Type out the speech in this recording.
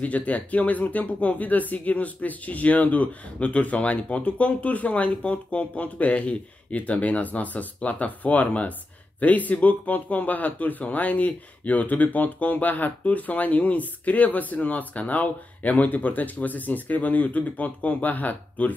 Vídeo até aqui, ao mesmo tempo convido a seguir nos prestigiando no turfonline.com, turfonline.com.br e também nas nossas plataformas facebook.com/turfonline, youtube.com/turfonline1. Inscreva-se no nosso canal, é muito importante que você se inscreva no youtube.com/turfonline.